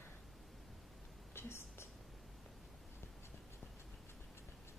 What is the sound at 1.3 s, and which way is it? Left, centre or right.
Whispering, left.